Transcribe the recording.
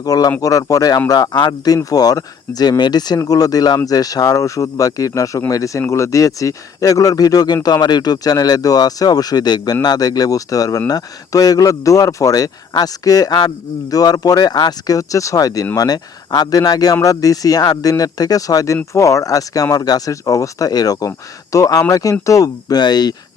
করলাম, করার পরে আমরা 8 দিন পর যে মেডিসিনগুলো দিলাম, যে সার ওষুধ বা কীটনাশক মেডিসিনগুলো দিয়েছি, এগুলোর ভিডিও কিন্তু আমার ইউটিউব চ্যানেলে দেওয়া আছে, অবশ্যই দেখবেন, না দেখলে বুঝতে পারবেন না। তো এগুলো দেওয়ার পরে আজকে দেওয়ার পরে আজকে হচ্ছে 6 দিন, মানে 8 দিন আগে আমরা দিছি, 8 দিনের থেকে 6 দিন পর আজকে আমার গাছের অবস্থা এরকম। তো আমরা কিন্তু এই